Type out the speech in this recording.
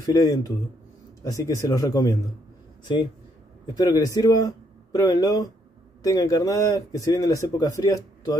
Filé dientudo. Así que se los recomiendo, ¿sí? Espero que les sirva, pruébenlo, tengan carnada, que se vienen las épocas frías todavía.